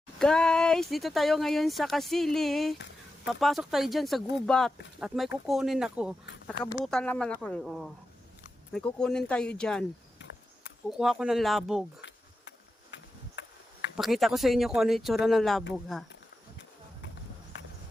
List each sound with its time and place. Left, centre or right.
0.2 s speech: centre
10.8 s speech: centre
12.9 s insect: left
13.9 s speech: centre